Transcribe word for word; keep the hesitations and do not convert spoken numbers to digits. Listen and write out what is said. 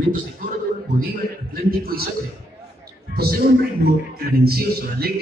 De Córdoba, Bolívar, Atlántico y Sucre. Posee un ritmo cadencioso, alegre.